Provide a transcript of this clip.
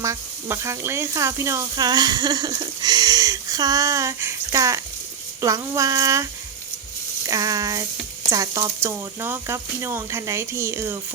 มักบักคักเลยค่ะพี่น้องค่ะ ค่ะกะ หวังว่า จะตอบโจทย์เนาะกับพี่น้องท่านใดที่